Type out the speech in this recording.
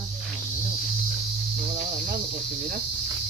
Me voy a lavar las manos porque mira.